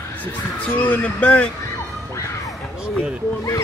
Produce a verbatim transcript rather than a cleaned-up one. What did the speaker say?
sixty-two in the bank. Let's get it.